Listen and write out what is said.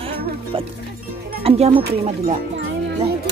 Andiamo prima di là. Dai.